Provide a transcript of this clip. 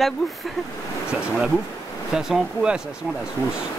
La bouffe. Ça sent la bouffe. Ça sent quoi? Ça sent la sauce.